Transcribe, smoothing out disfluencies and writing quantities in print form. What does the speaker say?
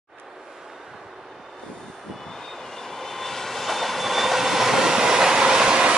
(no speech)